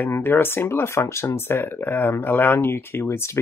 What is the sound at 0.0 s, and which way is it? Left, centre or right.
Speech, left.